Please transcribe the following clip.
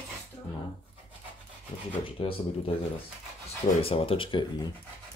No. Dobrze, dobrze, to ja sobie tutaj zaraz skroję sałateczkę i.